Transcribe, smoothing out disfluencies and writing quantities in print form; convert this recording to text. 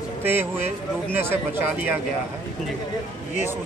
हुए डूबने से बचा लिया गया है। ये।